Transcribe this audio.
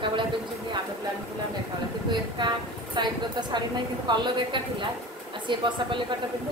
ଏକା ଭଳିଆ ପିନ୍ଧୁଛନ୍ତି। ଆମେ ପ୍ଲାନ୍ କଲୁ ଆମେ ଏକା ଭଳିଆ, କିନ୍ତୁ ଏକା ଟାଇପ୍ର ତ ଶାଢ଼ୀ ନାହିଁ, କିନ୍ତୁ କଲର୍ ଏକା ଥିଲା। ଆଉ ସିଏ ପଶାପାଲି ପାଟ ପିନ୍ଧିଲେ।